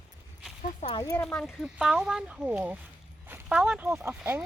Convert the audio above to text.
ภาษาเยอรมันคือ Bauernhof Bauernhof auf.